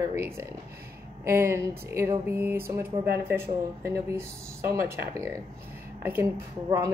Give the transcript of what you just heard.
A reason. And it'll be so much more beneficial and you'll be so much happier. I can promise.